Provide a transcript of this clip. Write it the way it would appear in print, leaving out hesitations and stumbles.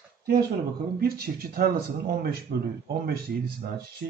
Diğer soruya bakalım. Bir çiftçi tarlasının 15 bölü 15'te 7'sini ayçiçeği,